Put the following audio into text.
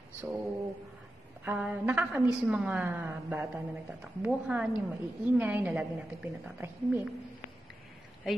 So, nakakamiss yung mga bata na nagtatakbuhan, yung maiingay na lagi natin pinatatahimik.